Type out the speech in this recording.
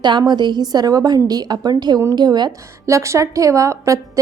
त्यामध्ये ही सर्व भांडी आपण ठेवून घेऊयात. लक्षात ठेवा, प्रत्येक